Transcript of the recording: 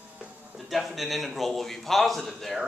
The definite integral will be positive there.